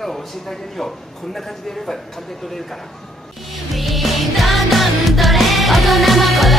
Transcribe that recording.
を教えてあげるよ。こんな感じでやれば簡単に取れるから。どんどん取れ。大人も子供。